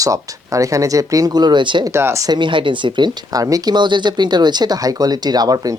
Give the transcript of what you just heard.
Soft. আর এখানে যে প্রিন্টগুলো রয়েছে এটা semi high density print. আর মিকি মাউসের যে প্রিন্টটা রয়েছে এটা high quality rubber print.